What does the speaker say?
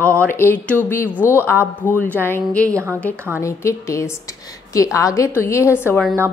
और A to B वो आप भूल जाएंगे यहाँ के खाने के टेस्ट के आगे। तो ये है सवर्णा।